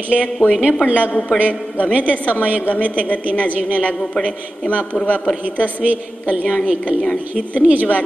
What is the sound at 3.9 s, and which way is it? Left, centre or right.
Speech, centre.